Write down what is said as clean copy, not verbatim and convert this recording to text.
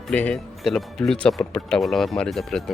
आपले हे त्याला ब्लूचा पण पट्टा मला मारायचा प्रयत्न.